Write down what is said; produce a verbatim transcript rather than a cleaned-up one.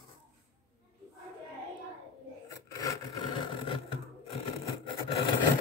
(no speech)